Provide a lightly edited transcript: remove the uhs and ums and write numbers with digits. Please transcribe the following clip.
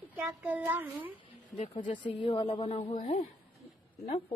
क्या कर रहा है? देखो जैसे ये वाला बना हुआ है ना।